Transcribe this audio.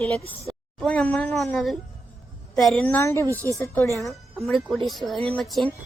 ഇപ്പോൾ നമ്മളിന്ന് വന്നത് പെരുന്നാളിന്റെ വിശേഷത്തോടെയാണ്. നമ്മുടെ കൂടി സുഹൈൽ മച്ചൻ.